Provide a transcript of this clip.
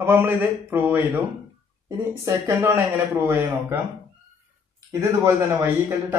അപ്പോൾ നമ്മളിത് പ്രൂവ് ചെയ്തു. ഇനി സെക്കൻഡ് വൺ എങ്ങനെ പ്രൂവ് ചെയ്യാൻ നോക്കാം. ഇത് ഇതുപോലെ തന്നെ y equal to.